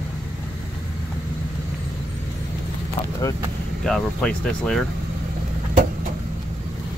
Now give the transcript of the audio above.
Pop the hood. Gotta replace this later.